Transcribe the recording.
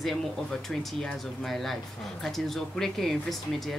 Over 20 years of my life. Kati nze okuleka eyo investment.